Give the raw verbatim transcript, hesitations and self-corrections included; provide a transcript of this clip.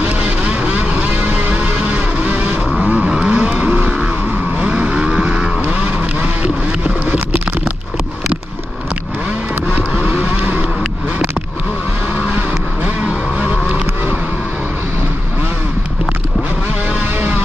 (no speech)